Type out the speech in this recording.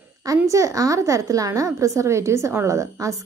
5-6 തരത്തിലാണ് പ്രിസർവേറ്റീവ്സ് ഉള്ളത്.